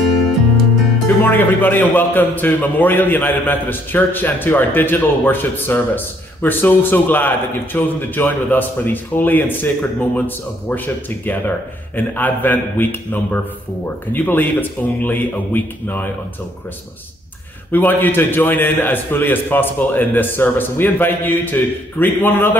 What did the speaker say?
Good morning, everybody, and welcome to Memorial United Methodist Church and to our digital worship service. We're so, so glad that you've chosen to join with us for these holy and sacred moments of worship together in Advent week number 4. Can you believe it's only a week now until Christmas? We want you to join in as fully as possible in this service, and we invite you to greet one another.